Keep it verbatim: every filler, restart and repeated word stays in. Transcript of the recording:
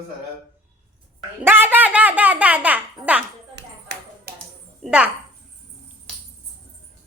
దా దా దా దా దా దా దా దా.